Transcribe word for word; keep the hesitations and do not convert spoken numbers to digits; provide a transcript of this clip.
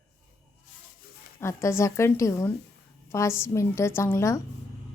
आता झाकण ठेवून पाच मिनटं चांगलं.